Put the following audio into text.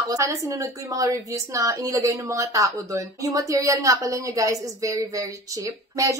Sana sinunod ko yung mga reviews na inilagay ng mga tao doon. Yung material nga pala niya, guys, is very, very cheap. Medyo